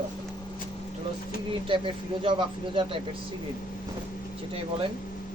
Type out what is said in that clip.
এটা হলো sea green টাইপের ফিরোজা বা ফিরোজা টাইপের সি গ্রিন, যেটাই বলেন।